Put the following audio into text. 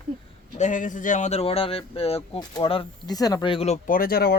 দেখা গেছে যে আমাদের অর্ডার দিছেন আপনার, এগুলো পরে যারা।